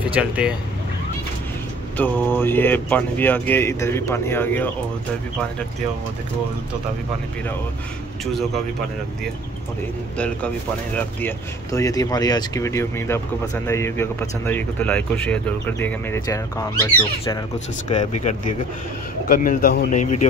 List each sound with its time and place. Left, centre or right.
0.1 s speech: centre
2.0 s speech: centre
10.1 s speech: centre
17.8 s speech: centre